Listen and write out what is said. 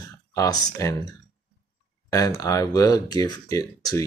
Ask and I will give it to